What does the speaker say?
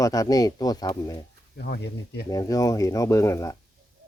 รทัศน์ในโทรศัพท์แหม คือเฮาเห็นนี่ติ แม่นคือเฮาเห็นเฮาเบิ่งนั่นล่ะ